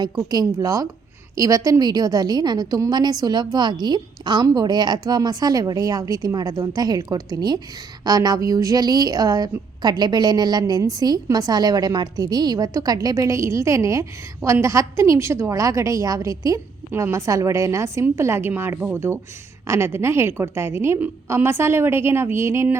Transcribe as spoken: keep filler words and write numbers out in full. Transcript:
Cooking vlog. ಇವತ್ತಿನ ವಿಡಿಯೋದಲ್ಲಿ ನಾನು ತುಂಬಾ ಸುಲಭವಾಗಿ ಆಂಬೊಡೆ ಅಥವಾ ಮಸಾಲೆ ವಡೆ ಯಾವ ರೀತಿ ಮಾಡೋದು ಅಂತ ಹೇಳ್ಕೊಡ್ತೀನಿ. ನಾವು ಯೂಶ್ವಲಿ ಕಡಲೆಬೇಳೆನೆಲ್ಲ ನೆನೆಸಿ ಮಸಾಲೆ ವಡೆ ಮಾಡ್ತೀವಿ. ಇವತ್ತು ಕಡಲೆಬೇಳೆ ಇಲ್ಲದೇ ಒಂದು ಹತ್ತು ನಿಮಿಷದ ಒಳಗಡೆ ಯಾವ ರೀತಿ ಮಸಾಲೆ ವಡೆನ ಸಿಂಪಲಾಗಿ ಮಾಡಬಹುದು ಅನ್ನೋದನ್ನು ಹೇಳ್ಕೊಡ್ತಾ ಇದ್ದೀನಿ. ಮಸಾಲೆ ವಡೆಗೆ ನಾವು ಏನೇನು